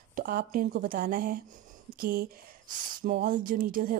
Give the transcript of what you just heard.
तो आपने उनको बताना है कि स्मॉल जो नीडल है।